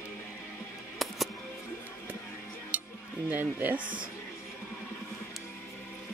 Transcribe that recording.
And then this.